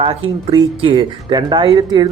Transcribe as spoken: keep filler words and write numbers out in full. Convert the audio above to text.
ഷാഹീൻ ത്രീക്ക് രണ്ടായിരത്തി.